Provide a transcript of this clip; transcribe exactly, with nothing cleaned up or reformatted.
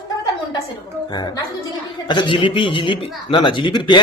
তার মনটা সেরকম। হ্যাঁ। না শুধু জিলিপির ক্ষেত্রে। আচ্ছা, জিলিপি জিলিপি না না জিলিপির।